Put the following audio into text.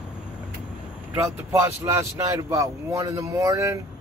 Dropped the pots last night about 1 in the morning.